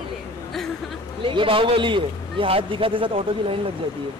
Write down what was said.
ये बाहुबली है, ये हाथ दिखाते साथ ऑटो की लाइन लग जाती है।